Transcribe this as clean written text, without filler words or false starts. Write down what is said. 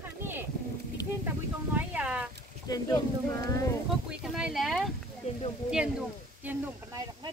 Khang ni, tiffin tabui tuang nai ya. Tiandung. Khou kui kanai le. Tiandung. Tiandung. Tiandung kanai ram nai.